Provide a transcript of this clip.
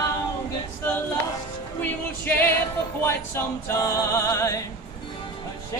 It's the last we will share for quite some time.